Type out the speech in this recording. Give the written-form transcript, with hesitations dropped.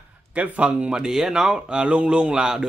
Cái phần mà đĩa nó luôn luôn là được.